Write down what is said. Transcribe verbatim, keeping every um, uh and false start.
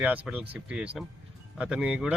హాస్పిటల్కి షిఫ్ట్ చేసినాం. అతన్ని కూడా.